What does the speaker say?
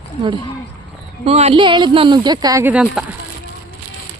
ನೋಡಿ. ಹ್ಞೂ, ಅಲ್ಲೇ ಹೇಳಿದ್ ನಾನು ನುಗ್ಗೆಕಾಯಿ ಆಗಿದೆ ಅಂತ.